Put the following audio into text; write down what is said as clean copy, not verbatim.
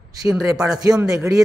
Sin reparación de grietas.